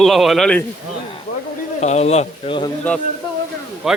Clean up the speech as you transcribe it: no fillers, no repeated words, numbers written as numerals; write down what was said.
മുതലാളി അല്ല എന്താ?